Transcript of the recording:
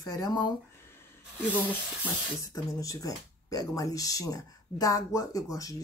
Prefere a mão. E vamos, mas se você também não tiver, pega uma lixinha d'água, eu gosto de